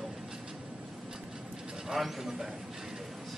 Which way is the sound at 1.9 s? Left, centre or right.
Centre.